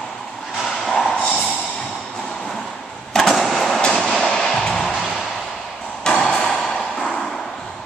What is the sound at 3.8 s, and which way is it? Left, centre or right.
Vehicle, centre.